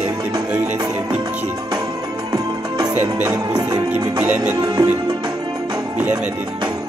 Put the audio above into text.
Sevdim, öyle sevdim ki. Sen benim bu sevgimi bilemedin mi? Bilemedin mi?